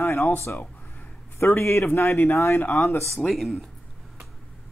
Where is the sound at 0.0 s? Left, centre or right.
Left.